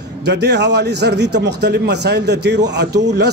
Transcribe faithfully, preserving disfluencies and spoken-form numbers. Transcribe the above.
د دې حوالې سره دي ته مختلف مسایل د تیرو اتو.